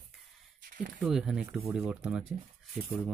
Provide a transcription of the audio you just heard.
একটু এখানে একটু পরিবর্তন আছে, সেই পরিবর্তন।